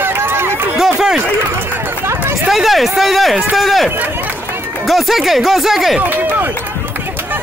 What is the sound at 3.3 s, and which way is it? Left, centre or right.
Speech, centre.